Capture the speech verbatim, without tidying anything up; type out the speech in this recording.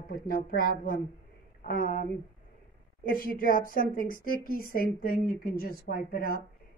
With no problem. Um, if you drop something sticky, same thing, you can just wipe it up.